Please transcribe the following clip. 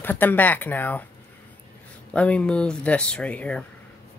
Put them back now. Let me move this right here.